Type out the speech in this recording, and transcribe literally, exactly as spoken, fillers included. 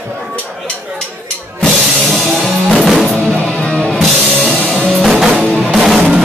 (no speech)